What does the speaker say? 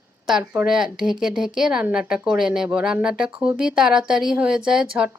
তারপরে ঢেকে ঢেকে রান্নাটা করে নেব। রান্নাটা খুবই তাড়াতাড়ি হয়ে যায়, ঝট।